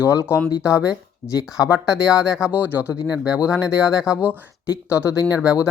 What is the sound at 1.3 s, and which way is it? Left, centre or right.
Speech, left.